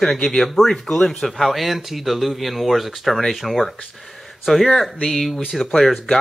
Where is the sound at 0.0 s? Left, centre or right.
Centre.